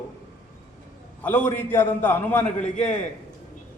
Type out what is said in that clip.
ಹಲವು ರೀತಿಯಾದಂಥ ಅನುಮಾನಗಳಿಗೆ.